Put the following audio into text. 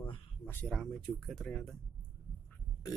Wah, masih ramai juga ternyata.